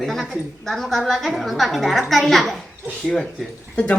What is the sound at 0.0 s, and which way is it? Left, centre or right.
A woman's voice, centre.